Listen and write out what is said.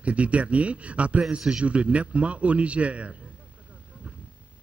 Mercredi dernier, après un séjour de 9 mois au Niger.